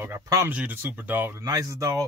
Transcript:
I promise you the super dog, the nicest dog.